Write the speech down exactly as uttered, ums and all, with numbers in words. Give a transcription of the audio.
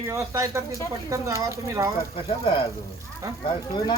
व्यवस्था आहे तर तिथं पटकन जावा तुम्ही, राहा. कशा जायचं? काय सोय नाही.